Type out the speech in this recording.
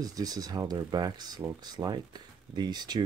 This is how their backs looks like. These two